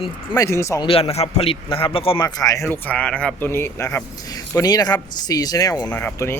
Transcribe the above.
ไม่ถึง 2 เดือนนะครับ ผลิตนะครับ แล้วก็มาขายให้ลูกค้านะครับ ตัวนี้นะครับ ตัวนี้นะครับ4 Channel นะครับตัวนี้